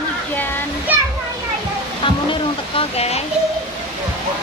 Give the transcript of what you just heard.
Hujan. Tamune rung teko, guys.